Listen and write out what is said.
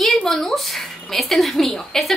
Y el bonus, este no es mío, este